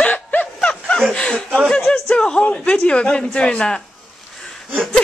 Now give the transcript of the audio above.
I could just do a whole video of him doing that.